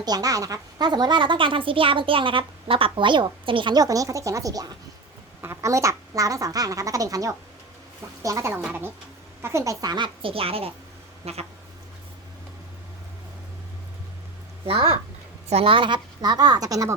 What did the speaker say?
เตียงได้นะครับ ถ้าสมมติว่าเราต้องการทำ CPR บนเตียงนะครับ เราปรับหัวอยู่ จะมีคันโยกตัวนี้เขาจะเขียนว่า CPR นะครับ เอามือจับราวทั้งสองข้างนะครับ แล้วก็ดึงคันโยก เตียงก็จะลงมาแบบนี้ ก็ขึ้นไปสามารถ CPR ได้เลย นะครับ ล้อ ส่วนล้อนะครับ ล้อก็จะเป็นระบบ